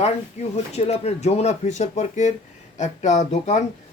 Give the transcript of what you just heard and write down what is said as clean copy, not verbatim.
Brand Q হচ্ছে আপনার Jamuna future পার্কের একটা দোকান।